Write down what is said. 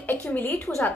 Accumulate हो जाता।